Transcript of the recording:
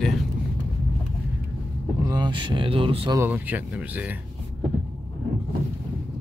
Buradan aşağıya doğru salalım kendimizi.